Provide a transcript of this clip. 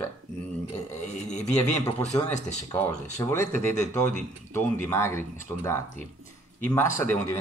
Cioè, e via via in proporzione le stesse cose. Se volete dei deltoidi tondi, magri, stondati, in massa devono diventare.